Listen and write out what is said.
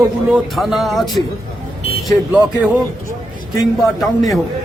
গুলো থানা আছে, সে ব্লকে হোক কিংবা টাউনে হোক।